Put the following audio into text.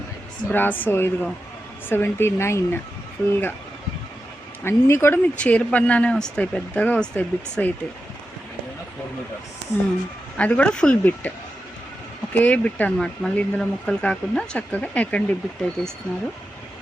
Brasso ఇదిగో 79 ఫుల్గా. అన్నీ కూడా మీకు చీర పన్నానే వస్తాయి, పెద్దగా వస్తాయి బిట్స్ అయితే. 4 మీటర్స్. అది కూడా ఫుల్ బిట్, ఒకే బిట్ అనమాట. మళ్ళీ ఇందులో ముక్కలు కాకుండా చక్కగా ఎకండి బిట్ అయితే ఇస్తున్నారు.